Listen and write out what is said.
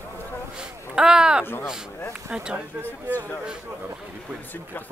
Ah. Attends.